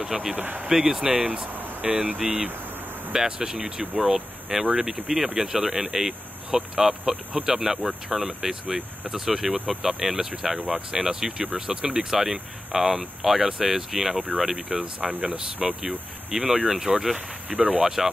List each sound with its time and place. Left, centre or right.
0.0 s speech: centre
1.1 s speech: right
1.9 s speech: right
3.1 s speech: centre
10.7 s speech: centre
14.7 s speech: right
17.5 s speech: right
17.7 s speech: centre